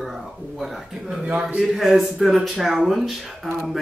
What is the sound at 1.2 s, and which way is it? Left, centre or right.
Speech, right.